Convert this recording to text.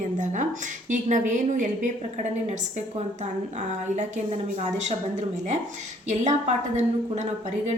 ಅಂದಾಗ, ಈಗ ನಾವೇನು LBA ಪ್ರಕಟಣೆ ನಡೆಸಬೇಕು ಅಂತ ಇಲಾಖೆಯಿಂದ ನಮಗೆ ಆದೇಶ ಬಂದ್ರ ಮೇಲೆ ಎಲ್ಲ ಪಾಠದನ್ನು ಕೂಡ ನಾವು ಪರಿಗಣನೆ.